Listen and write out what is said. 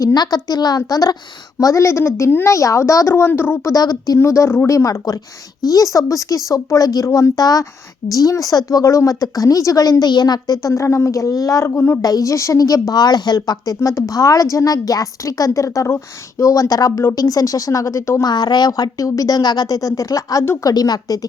ತಿನ್ನಕತ್ತಿಲ್ಲ ಅಂತಂದ್ರೆ ಮೊದಲು ಇದನ್ನು ದಿನ ಯಾವುದಾದ್ರೂ ಒಂದು ರೂಪದಾಗ ತಿನ್ನೋದ ರೂಢಿ ಮಾಡ್ಕೊರಿ. ಈ ಸಬ್ಬಸ್ಗಿ ಸೊಪ್ಪೊಳಗೆ ಇರುವಂಥ ಜೀವಸತ್ವಗಳು ಮತ್ತು ಖನಿಜಗಳಿಂದ ಏನಾಗ್ತೈತೆ ಅಂದ್ರೆ ನಮಗೆಲ್ಲರ್ಗು ಡೈಜೆಷನ್ಗೆ ಭಾಳ ಹೆಲ್ಪ್ ಆಗ್ತೈತೆ. ಮತ್ತು ಭಾಳ ಜನ ಗ್ಯಾಸ್ಟ್ರಿಕ್ ಅಂತಿರ್ತಾರೆ, ಅಯ್ಯೋ ಒಂಥರ ಬ್ಲೋಟಿಂಗ್ ಸೆನ್ಸೇಷನ್ ಆಗತೈತೋ ಮಾರಾಯ, ಹೊಟ್ಟೆ ಉಬ್ಬಿದಂಗೆ ಆಗತೈತೆ ಅಂತಿರಲ್ಲ, ಅದು ಕಡಿಮೆ ಆಗ್ತೈತಿ.